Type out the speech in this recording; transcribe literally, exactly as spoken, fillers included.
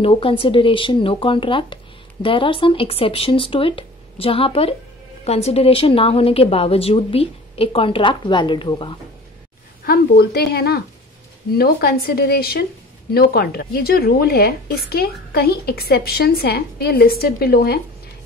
No consideration no contract. There are some exceptions to it, जहां पर consideration ना होने के बावजूद भी एक कॉन्ट्रैक्ट वैलिड होगा। हम बोलते हैं ना, no consideration no contract, ये जो रूल है इसके कई एक्सेप्शंस हैं, ये लिस्टेड बिलो हैं।